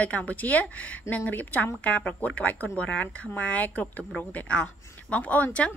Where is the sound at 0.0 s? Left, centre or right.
Left.